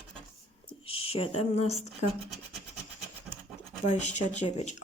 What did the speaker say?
17, 29.